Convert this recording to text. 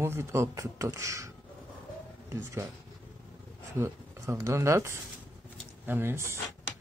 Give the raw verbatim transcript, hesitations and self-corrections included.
Move it up to touch this guy. So if I've done that, that means.